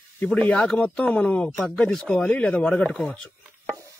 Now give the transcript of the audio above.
ఇప్పుడు ఈ ఆకు మొత్తం మనం పగ్గ తీసుకోవాలి, లేదా వడగట్టుకోవచ్చు.